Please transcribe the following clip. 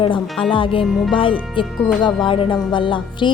అలాగే మొబైల్ ఎక్కువగా వాడడం వల్ల ఫ్రీ.